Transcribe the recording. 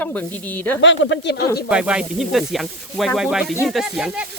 ต้องเบิ่งดีๆเด้อ เบิ่งคุณเพิ่นจิ้มเอาจิ้ม ไวๆได้ยินแต่เสียงไวๆได้ยินแต่เสียง